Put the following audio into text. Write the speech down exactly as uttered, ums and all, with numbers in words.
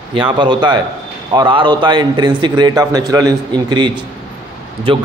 यहाँ पर होता है। और आर होता है intrinsic rate of natural increase, जो।